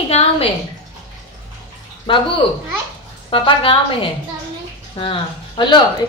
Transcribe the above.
गांव में बाबू, पापा गांव में है। हाँ हेलो।